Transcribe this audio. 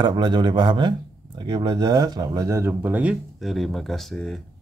Harap pelajar boleh faham ya. Okey pelajar, selamat belajar, jumpa lagi. Terima kasih.